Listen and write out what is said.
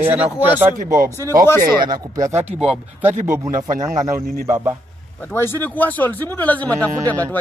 Anakupea 30 bob. Si ni kuhustle. Okay, anakupea 30 bob. 30 bob unafanyanga nao nini, baba? But why, si ni kuhustle? Si mtu lazima tafute, but.